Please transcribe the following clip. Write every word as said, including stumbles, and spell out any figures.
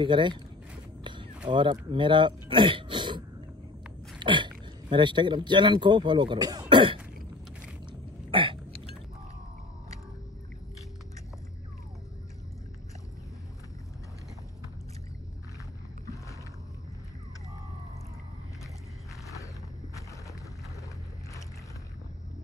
करें और अब मेरा मेरा इंस्टाग्राम चैनल को फॉलो करो।